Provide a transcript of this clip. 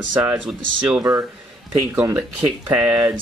Sides with the silver, pink on the kick pads.